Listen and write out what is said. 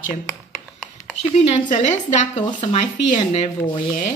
Și bineînțeles, dacă o să mai fie nevoie,